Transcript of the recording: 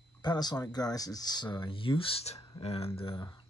Panasonic, guys, it's used, and